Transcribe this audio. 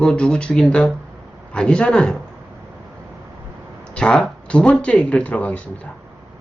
누구 죽인다? 아니잖아요. 자, 두 번째 얘기를 들어가겠습니다.